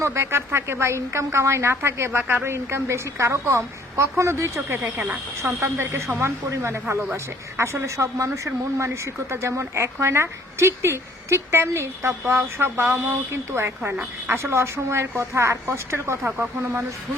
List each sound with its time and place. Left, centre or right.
0.0 s speech: right
4.8 s speech: centre
5.4 s speech: right